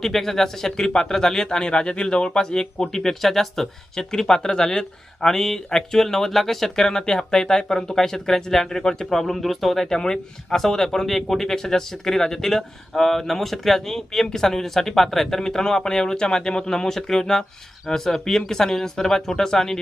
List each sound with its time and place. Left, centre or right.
0.0 s speech: centre
9.9 s speech: centre